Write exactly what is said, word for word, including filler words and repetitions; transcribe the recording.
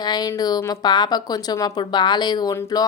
And మా పాపకు కొంచెం అప్పుడు బాగాలేదు ఒంట్లో.